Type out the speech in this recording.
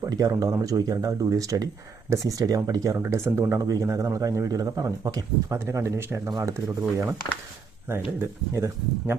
പഠിക്കാറുണ്ടോ നമ്മൾ ചോദിക്കാറുണ്ട്. അത് do they study, does he study, അവൻ പഠിക്കാറുണ്ട്. ഡസ് എന്തുകൊണ്ടാണ് ഉപയോഗിക്കുന്നതൊക്കെ നമ്മൾ കഴിഞ്ഞ വീഡിയോയിലൊക്കെ പറഞ്ഞു. ഓക്കെ, അപ്പോൾ അതിന്റെ കണ്ടിന്യൂഷൻ ആയിട്ട് നമ്മൾ അടുത്തതിലോട്ട് പോവുകയാണ്. അതായത് ഇത് ഞാൻ.